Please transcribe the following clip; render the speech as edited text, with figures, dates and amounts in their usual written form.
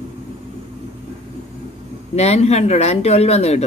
912 എന്ന് കിട്ടും.